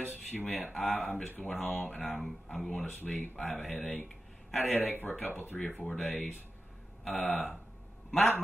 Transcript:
She went, I'm just going home and I'm going to sleep. I have a headache. Had a headache for a couple, 3 or 4 days. My